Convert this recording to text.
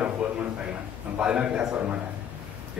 4 months ஆகலாம். நான் பாதி நாள் கிளாஸ் வர மாட்டேன்.